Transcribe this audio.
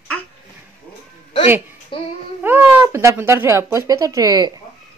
Bentar-bentar dihapus, piye, Dek?